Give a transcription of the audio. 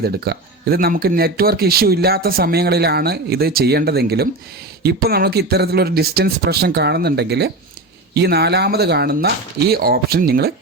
ചെയ്തെടുക്കുക. ഇത് നമുക്ക് നെറ്റ്വർക്ക് ഇഷ്യൂ ഇല്ലാത്ത സമയങ്ങളിലാണ് ഇത് ചെയ്യേണ്ടതെങ്കിലും ഇപ്പോൾ നമുക്ക് ഇത്തരത്തിലൊരു ഡിസ്റ്റൻസ് പ്രശ്നം കാണുന്നുണ്ടെങ്കിൽ ഈ നാലാമത് കാണുന്ന ഈ ഓപ്ഷൻ നിങ്ങൾ